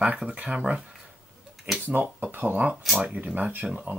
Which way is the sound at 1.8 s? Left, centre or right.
Right.